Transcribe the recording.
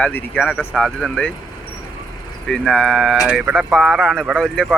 അതിരിക്കാനൊക്കെ സാധ്യതയുണ്ട്. പിന്നെ ഇവിടെ പാറാണ്, ഇവിടെ വലിയ.